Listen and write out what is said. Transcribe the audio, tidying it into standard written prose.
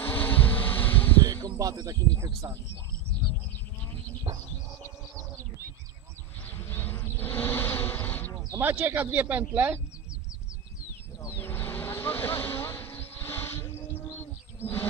Kombaty takimi heksami. A macie jaka dwie pętle?